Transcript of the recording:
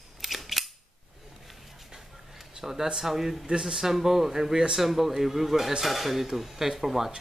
So that's how you disassemble and reassemble a Ruger SR22. Thanks for watching.